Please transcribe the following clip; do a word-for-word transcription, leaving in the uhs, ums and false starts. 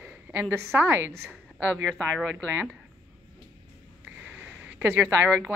and the sides of your thyroid gland, because your thyroid gland